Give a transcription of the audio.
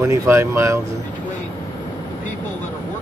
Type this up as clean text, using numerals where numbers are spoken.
25 miles. Between the people that are working.